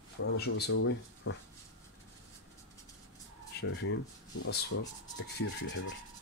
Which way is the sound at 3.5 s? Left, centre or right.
Left.